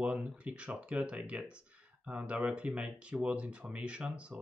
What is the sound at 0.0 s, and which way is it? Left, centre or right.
Speech, right.